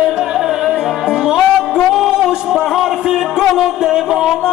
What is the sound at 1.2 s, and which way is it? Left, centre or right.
Music, centre.